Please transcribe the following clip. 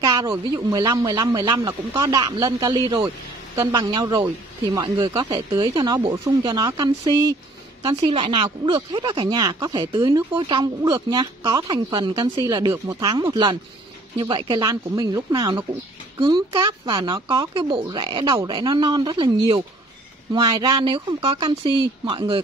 Rồi, ví dụ 15, 15, 15 là cũng có đạm lân kali rồi, cân bằng nhau rồi, thì mọi người có thể tưới cho nó, bổ sung cho nó canxi. Canxi loại nào cũng được hết đó cả nhà, có thể tưới nước vô trong cũng được nha, có thành phần canxi là được, một tháng một lần. Như vậy cây lan của mình lúc nào nó cũng cứng cáp và nó có cái bộ rễ, đầu rễ nó non rất là nhiều. Ngoài ra nếu không có canxi, mọi người